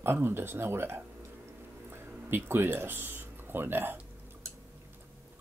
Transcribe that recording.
あるんですね、これ。びっくりです。これね。